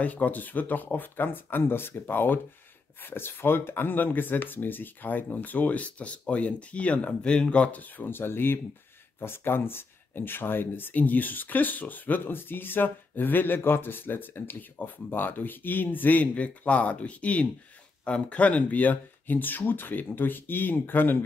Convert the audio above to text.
Gottes wird doch oft ganz anders gebaut. Es folgt anderen Gesetzmäßigkeiten und so ist das Orientieren am Willen Gottes für unser Leben was ganz Entscheidendes. In Jesus Christus wird uns dieser Wille Gottes letztendlich offenbar. Durch ihn sehen wir klar, durch ihn können wir hinzutreten, durch ihn können